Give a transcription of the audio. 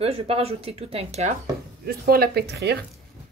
Je vais pas rajouter tout un quart, juste pour la pétrir.